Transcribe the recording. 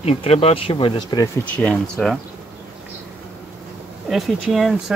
Întrebați și voi despre eficiență. Eficiență.